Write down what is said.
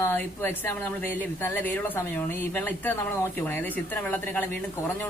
ഇപ്പോൾ എക്സാമ്പിൾ നമ്മൾ നല്ല വെയിലുള്ള സമയമാണ്. ഈ വെള്ളം ഇത്ര നമ്മൾ നോക്കി നോക്കണം, ഏകദേശം ഇത്ര വെള്ളത്തിനേക്കാളും വീണ്ടും കുറഞ്ഞു.